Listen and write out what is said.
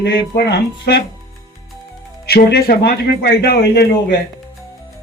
पर हम सब छोटे समाज में पैदा हुए लोग हैं।